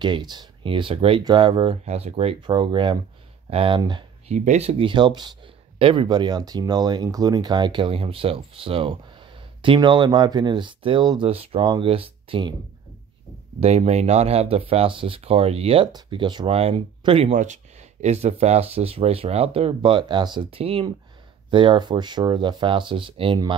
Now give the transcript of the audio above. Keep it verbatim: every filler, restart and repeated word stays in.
Gates. He is a great driver, has a great program, and he basically helps everybody on Team NOLA, including Kye Kelley himself. So Team NOLA, in my opinion, is still the strongest team. They may not have the fastest car yet because Ryan pretty much is the fastest racer out there, but as a team, they are for sure the fastest in my